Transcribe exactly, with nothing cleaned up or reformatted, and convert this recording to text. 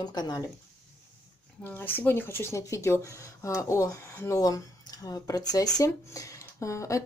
Канале. Сегодня хочу снять видео о новом процессе.